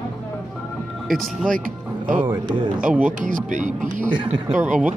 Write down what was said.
It's like Oh, it is. A Wookiee's baby or a Wookiee.